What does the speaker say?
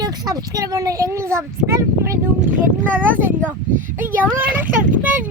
Subscribe பண்ண, எங்களுக்கு subscribe பண்ணி உங்களுக்கு என்னதான் செஞ்சோம்? எவ்வளோ சப்ஸ்கிரைப்.